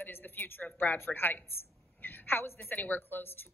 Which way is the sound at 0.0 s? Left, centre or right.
Left.